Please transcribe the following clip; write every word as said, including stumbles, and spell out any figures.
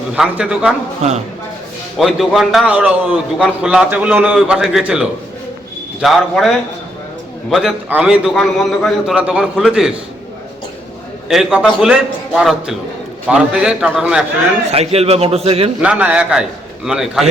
ভাঙছে দোকান। হ্যাঁ। ওই দোকানটা ওরা ও দোকান খোলা আছে বলে উনি ওই পাশে গেছিলো। যাওয়ার পরে বলছে, আমি দোকান বন্ধ করেছি, তোরা দোকান খুলেছিস, এই কথা বলে পার হচ্ছিল। পার হতে যাই টাটার সময় অ্যাক্সিডেন্ট। সাইকেল বা মোটর সাইকেল? না না, একাই, মানে খালি।